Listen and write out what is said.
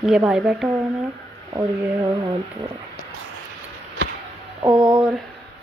ये भाई बैठा हुआ है मेरा और ये है हॉल पूरा। और।